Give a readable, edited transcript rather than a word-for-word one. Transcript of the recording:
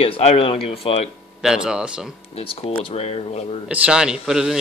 I really don't give a fuck. That's awesome. It's cool. It's rare. Whatever. It's shiny. Put it in.